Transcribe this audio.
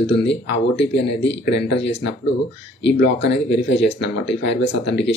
వెళ్తుంది. ఆ ఓటీపీ అనేది ఇక్కడ ఎంటర్ చేసినప్పుడు ఈ బ్లాక్ అనేది వెరిఫై చేస్తుంది అనమాట. ఈ ఫైర్బేస్ అథెంటికేషన్.